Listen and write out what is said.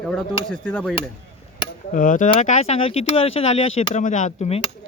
एवढा तो शिस्तीचा बैल आहे. तर दादा, काय सांगाल, किती वर्ष झाली या क्षेत्रामध्ये आहात तुम्ही?